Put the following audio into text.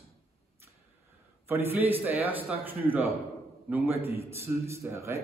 For de fleste af os, der knytter nogle af de tidligste erindringer.